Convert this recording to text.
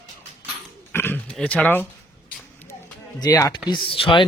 এছাড়াও যে 8 পিস 6।